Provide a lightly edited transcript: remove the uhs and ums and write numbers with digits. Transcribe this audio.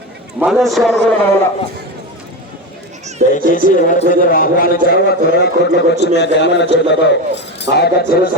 మల్లేష్ గారు కూడా రావాలా. దయచేసి ఎవరి పేరు ఆహ్వానించారో త్వరగా కోర్టులకు వచ్చి మీ గ్రామీణ చేతులతో ఆ యొక్క చిరు.